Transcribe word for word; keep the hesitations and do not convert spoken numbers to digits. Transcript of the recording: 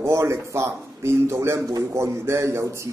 嗰個曆法變到咧每個月咧有至。